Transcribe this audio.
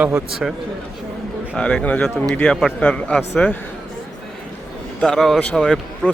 হচ্ছে। আর এখানে যত মিডিয়া পার্টনার আছে তারাও সবাই।